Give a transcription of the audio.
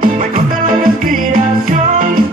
Me corta la respiración.